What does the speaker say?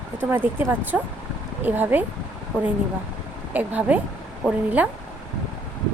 তো তোমরা দেখতে পাচ্ছ, এভাবে করে নিবা, একভাবে করে নিলাম।